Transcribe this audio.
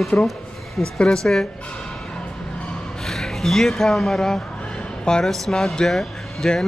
मित्रों, इस तरह से ये था हमारा पारसनाथ जैन।